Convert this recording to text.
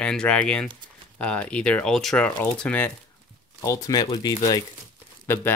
End Dragon, either Ultra or Ultimate. Ultimate would be like the best.